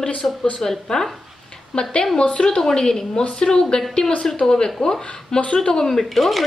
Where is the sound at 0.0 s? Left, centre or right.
Centre.